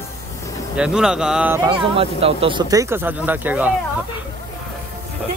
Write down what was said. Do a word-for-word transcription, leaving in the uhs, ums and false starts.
예, 누나가 방송 마친다고 또 스테이크 사준다, 걔가.